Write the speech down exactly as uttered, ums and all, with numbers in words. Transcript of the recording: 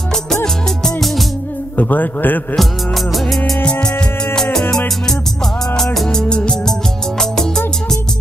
தொட்டு தழுவு. பட்டு பூவே மெட்டு பாடு. கட்டி.